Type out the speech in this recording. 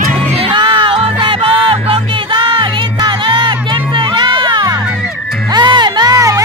오세봉, 공기정, 이찬욱, 김승현, MA.